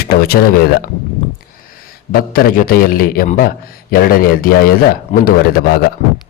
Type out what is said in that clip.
ವಚನವೇದ ಭಕ್ತರ ಜೊತೆಯಲ್ಲಿ ಎಂಬ ಎರಡನೇ ಅಧ್ಯಾಯದ ಮುಂದುವರೆದ ಭಾಗ.